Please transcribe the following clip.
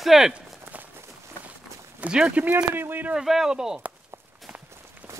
Is your community leader available?